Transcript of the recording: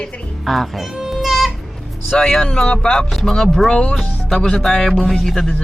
Okay. So, ayun mga paps, mga bros, tapos na tayo bumisita dun sa